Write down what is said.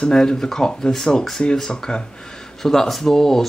Are made of the silk seersucker. So that's those.